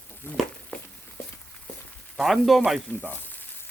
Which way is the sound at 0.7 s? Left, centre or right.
Left.